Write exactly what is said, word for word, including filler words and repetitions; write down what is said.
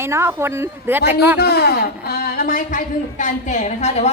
เนาะคนเหลือแต่กล้อง วันนี้ก็อ่าละไม้คล้ายคลึงกับการแจกนะคะ แต่ว่า